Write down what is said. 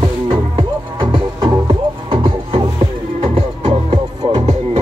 Kafa.